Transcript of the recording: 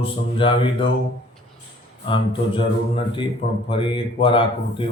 સમજાવી દઉં. આમ તો જરૂર નથી, પણ ફરી એકવાર આકૃતિ.